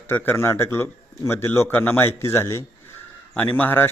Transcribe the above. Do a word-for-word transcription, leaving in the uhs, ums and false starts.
Karnataka low मधील लोकांना माहिती झाली आणि महाराष्ट्र.